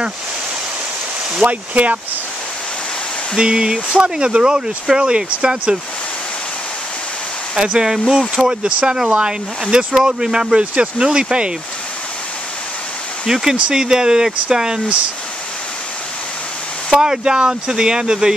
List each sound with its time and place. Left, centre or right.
1.4 s speech: right
3.3 s speech: centre
7.5 s speech: centre
13.3 s speech: centre
16.9 s speech: centre